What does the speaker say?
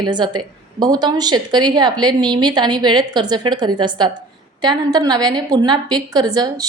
जाते. बहुतांश शेतकरी हे आपले नियमित आणि वेळेत कर्जफेड करीत असतात. त्यानंतर नव्याने पुन्हा पीक कर्ज.